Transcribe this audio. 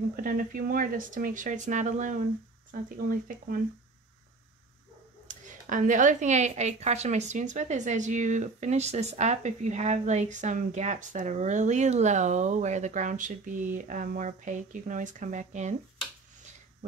Put in a few more just to make sure it's not alone. It's not the only thick one. The other thing I caution my students with is as you finish this up, if you have like some gaps that are really low where the ground should be more opaque, you can always come back in.